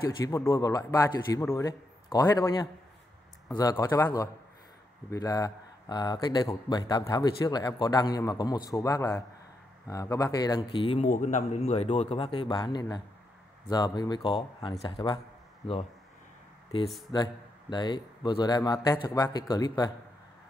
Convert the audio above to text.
Triệu 9 một đôi và loại 3 triệu 9 một đôi đấy. Có hết đấy bác nhá. Giờ có cho bác rồi. Vì là cách đây khoảng 7-8 tháng về trước là em có đăng, nhưng mà có một số bác là các bác ấy đăng ký mua cứ 5 đến 10 đôi các bác ấy bán, nên là giờ mới có hàng để trả cho bác. Rồi. Thì đây, đấy, vừa rồi em test cho các bác cái clip này.